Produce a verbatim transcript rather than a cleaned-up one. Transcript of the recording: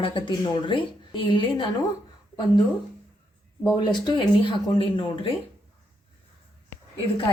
ಮಾಡಕತ್ತೀನಿ ನೋಡ್ರಿ. ಇಲ್ಲಿ ನಾನು ಒಂದು ಬೌಲಷ್ಟು ಎಣ್ಣೆ ಹಾಕೊಂಡಿನಿ ನೋಡ್ರಿ. ಇದು.